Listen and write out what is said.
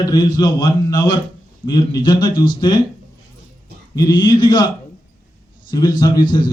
రీల్స్లో 1 అవర్ మీరు నిజంగా చూస్తే మీరు ఈజీగా సివిల్ సర్వీసెస్.